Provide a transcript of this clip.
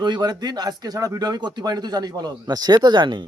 রবিবারের দিন আজকে ছাড়া ভিডিও আমি করতে পারিনি, তুই জানিস ভালো হবে। না সে তো জানি।